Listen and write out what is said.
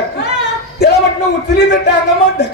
त्याला म्हटलं उचली तर टांगा मग.